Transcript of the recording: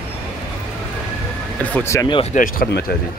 1911 تخدمت هذه.